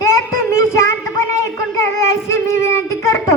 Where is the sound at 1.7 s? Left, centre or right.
Left.